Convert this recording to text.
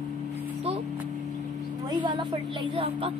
तो वही वाला फर्टिलाइज़र आपका।